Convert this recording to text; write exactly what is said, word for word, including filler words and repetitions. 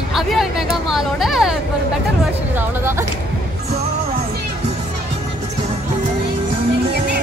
Abirami mega மாலோட ஒரு better version இது, அவ்வளோதான்.